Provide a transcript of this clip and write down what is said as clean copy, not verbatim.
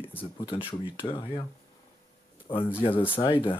The potentiometer here. On the other side,